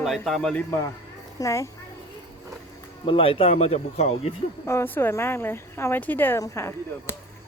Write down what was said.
ไหลตามมาลิฟต์มา ไหน มันไหลตามมาจากภูเขากี้ โอ้สวยมากเลย เอาไว้ที่เดิมค่ะ ที่เดิมครับ